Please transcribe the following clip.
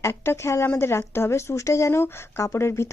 একটা খেয়াল আমাদের রাখতে হবে, সুচটা যেন কাপড়ের ভিতর।